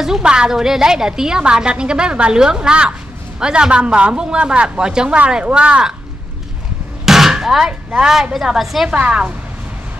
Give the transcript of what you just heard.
Giúp bà rồi đây đấy, để tí bà đặt những cái bếp và bà nướng nào. Bây giờ bà mở vung ra, bà bỏ trứng vào này, wow. Đấy, đây, bây giờ bà xếp vào.